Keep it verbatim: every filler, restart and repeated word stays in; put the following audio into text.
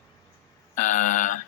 Ah.